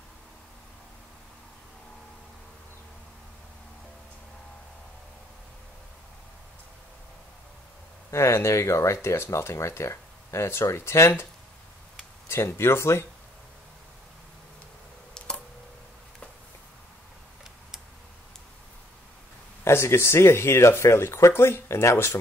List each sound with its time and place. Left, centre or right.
8.1 s speech: left
12.3 s speech: left
15.1 s tick: centre
19.6 s speech: left